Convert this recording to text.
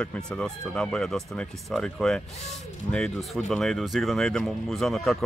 Utakmica, dosta naboja, dosta nekih stvari koje ne idu uz fudbal, ne idu uz igru, ne idu uz ono kako